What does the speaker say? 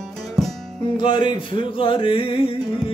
Garip garip.